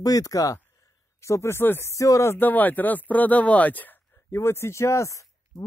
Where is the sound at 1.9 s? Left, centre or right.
Left.